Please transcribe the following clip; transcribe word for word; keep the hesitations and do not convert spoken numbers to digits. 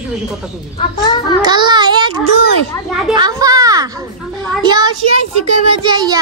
কালা এক দুই আফা ইয়া শিয়াইছি কইবে যে।